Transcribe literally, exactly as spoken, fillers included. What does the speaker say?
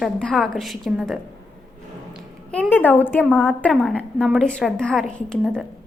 ശ്രദ്ധ ആകർഷിക്കുന്നത്. എന്റെ ദൗത്യം മാത്രമാണ് നമ്മുടെ ശ്രദ്ധ അർഹിക്കുന്നത്.